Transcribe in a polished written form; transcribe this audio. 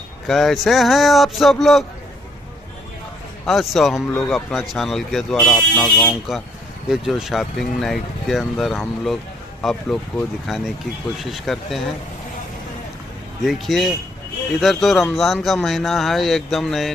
कैसे हैं आप सब लोग? आज सब हम लोग अपना चैनल के द्वारा अपना गांव का ये जो शॉपिंग नाइट के अंदर हम लोग आप लोग को दिखाने की कोशिश करते हैं। देखिए इधर तो रमज़ान का महीना है, एकदम नए।